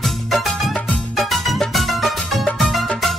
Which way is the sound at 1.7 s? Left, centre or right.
Centre.